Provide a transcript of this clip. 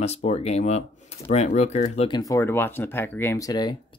My sport game up. Brent Rooker, looking forward to watching the Packer game today.